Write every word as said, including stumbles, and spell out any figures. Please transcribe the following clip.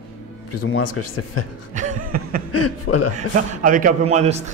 Plus ou moins ce que je sais faire. Voilà. Avec un peu moins de stress.